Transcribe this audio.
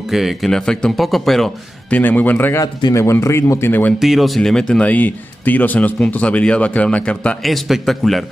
Que le afecta un poco, pero tiene muy buen regate, tiene buen ritmo, tiene buen tiro. Si le meten ahí tiros en los puntos de habilidad, va a quedar una carta espectacular.